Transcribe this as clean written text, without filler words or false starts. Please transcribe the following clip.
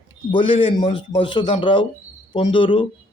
Bollineni Madhusudan Rao, Ponduru.